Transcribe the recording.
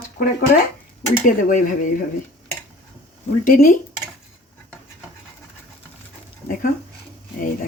করে করে উল্টে দেবো এইভাবে এইভাবে উল্টে নিই। দেখো, এই দেখো।